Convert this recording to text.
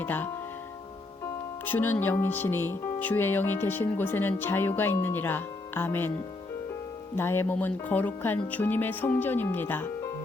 주는 영이시니 주의 영이 계신 곳에는 자유가 있느니라. 아멘. 나의 몸은 거룩한 주님의 성전입니다.